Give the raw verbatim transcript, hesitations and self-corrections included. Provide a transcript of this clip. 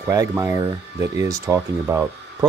Quagmire that is talking about